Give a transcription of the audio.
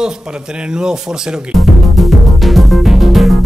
Para tener el nuevo Ford 0 kilómetros.